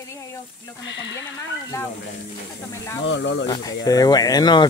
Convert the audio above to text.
Dije yo, lo que me conviene más es el agua. No, Lolo dijo que ya. Qué bueno.